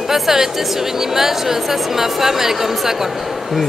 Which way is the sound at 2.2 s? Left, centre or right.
Centre.